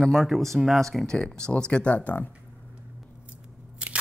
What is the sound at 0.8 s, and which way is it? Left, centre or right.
Speech, centre.